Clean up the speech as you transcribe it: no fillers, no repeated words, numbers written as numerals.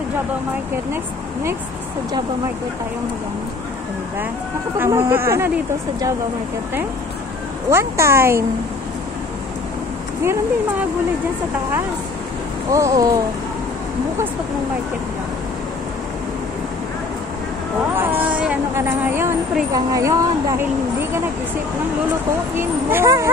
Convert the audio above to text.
Java Market. Next sa Java Market tayo mag-ano. Diba? Nakapag-market ka na dito sa Java Market, eh? One time. Meron din mga gulay dyan sa taas. Oo. Bukas pag ng market ka. Bukas. Ay, ano ka na ngayon? Free ka ngayon dahil hindi ka nag-isip ng lulutuin mo.